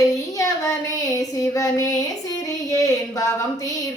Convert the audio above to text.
செய்யவனே சிவனே சிறியேன் பவம்.